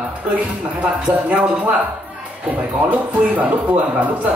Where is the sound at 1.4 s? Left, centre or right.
Right.